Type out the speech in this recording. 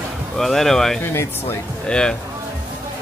Well, anyway. Who needs sleep? Yeah.